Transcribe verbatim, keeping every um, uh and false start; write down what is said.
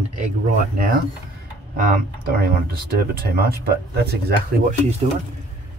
Egg right now. Um, don't really want to disturb it too much, but that's exactly what she's doing.